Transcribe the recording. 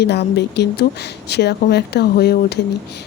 নামবে, কিন্তু সেরকম একটা হয়ে ওঠেনি।